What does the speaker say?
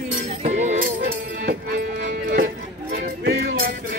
Было.